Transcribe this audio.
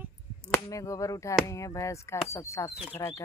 Mummy गोबर उठा रही है भैंस का, सब साफ सुथरा कर।